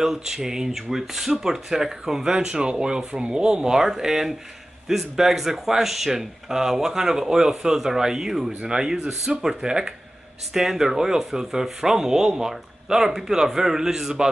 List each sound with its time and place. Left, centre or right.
0.0 s speech: centre